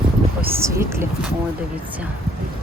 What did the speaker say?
Ось світлі. О, дивіться.